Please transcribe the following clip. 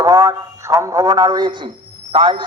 হওয়ার সম্ভাবনা রয়েছে। তাই।